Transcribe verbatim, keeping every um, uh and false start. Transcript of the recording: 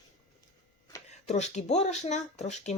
Трошки борошна, трошки.